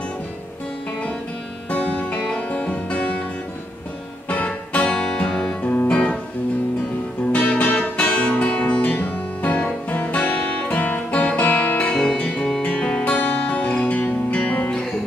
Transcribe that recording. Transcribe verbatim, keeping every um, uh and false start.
(no speech)